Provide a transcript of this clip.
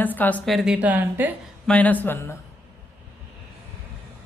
Cos square theta అంటే -1.